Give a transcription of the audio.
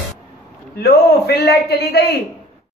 लो फिर लाइट चली गई।